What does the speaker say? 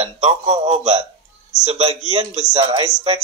Dan toko obat. Sebagian besar ice pack.